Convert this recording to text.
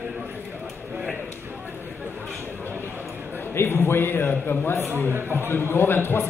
Et vous voyez comme moi, c'est le numéro 23.